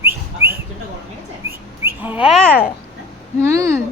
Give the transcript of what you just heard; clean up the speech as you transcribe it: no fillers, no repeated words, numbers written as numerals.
আপনার কিচেনটা গরম হয়ে গেছে? হ্যাঁ, হুম।